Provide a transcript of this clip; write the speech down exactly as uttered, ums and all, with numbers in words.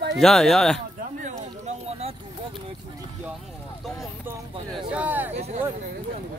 ရရရတယ်။